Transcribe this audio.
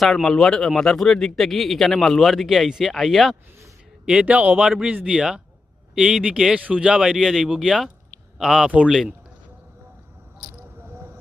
মালুয়ার মাদারপুরের দিক থেকে এখানে মালুয়ার দিকে আইছে, আইয়া এটা ওভারব্রিজ দিয়া এই দিকে সোজা বাইরিয়া যাইব গিয়া 4 লেন।